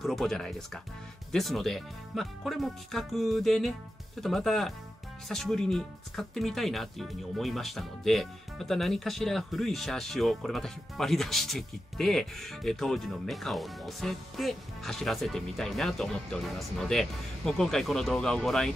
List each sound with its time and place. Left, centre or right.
0.0 s speech: centre